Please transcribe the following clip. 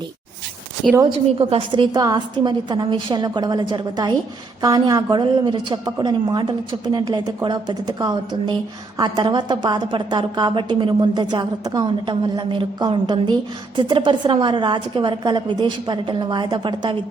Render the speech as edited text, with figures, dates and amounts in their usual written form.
ఈరోజు మీకు ఒక స్త్రీతో ఆస్తి మరియు తన విషయంలో గొడవలు జరుగుతాయి. కానీ ఆ గొడవలు మీరు చెప్పకూడని మాటలు చెప్పినట్లయితే గొడవ పెద్దదిగా అవుతుంది. ఆ తర్వాత బాధపడతారు. కాబట్టి మీరు ముందు జాగ్రత్తగా ఉండటం వల్ల మెరుగ్గా ఉంటుంది. చిత్ర పరిశ్రమ వారు రాజకీయ వర్గాలకు విదేశీ పర్యటనలు వాయిదా పడతాయి.